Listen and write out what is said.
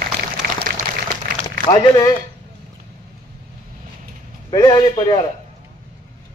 ಹಾಗೆಯೇ ಬೆಳೆ ಹಾನಿ ಪರಿಹಾರ.